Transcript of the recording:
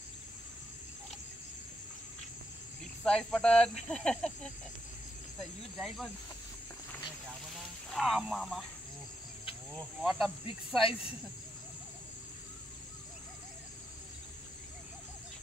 Big size Patan. It's a huge giant one. Ah, mama. What a big size.